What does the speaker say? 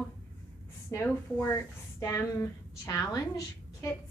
Snowfort STEM Challenge kits.